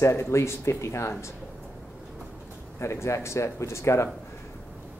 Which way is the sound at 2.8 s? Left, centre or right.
Left.